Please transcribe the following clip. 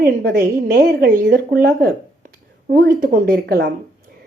என்பதை நேயர்கள் இதற்குள்ளாக ஊகித்து கொண்டிருக்கலாம்.